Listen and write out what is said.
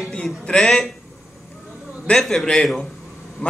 23 de febrero.